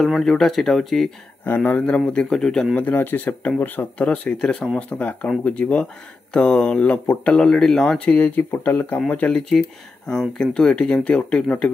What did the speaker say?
ଯେଉଁଟା, ସେଇଟା ହେଉଛି ନରେନ୍ଦ୍ର ମୋଦିଙ୍କ ଯେଉଁ ଜନ୍ମଦିନ ଅଛି ସେପ୍ଟେମ୍ବର 17, ସେଇଥିରେ ସମସ୍ତଙ୍କ ଆକାଉଣ୍ଟକୁ ଯିବ। ତ portal already launch ହେଇଯାଇଛି, ପୋର୍ଟାଲ କାମ ଚାଲିଛି। କିନ୍ତୁ ଏଠି ଯେମିତି।